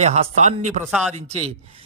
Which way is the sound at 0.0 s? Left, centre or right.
Centre.